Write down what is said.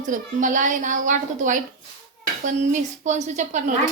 उचलत. मला आहे ना वाटत होतं वाईट, पण मी phone switch off करणार होते.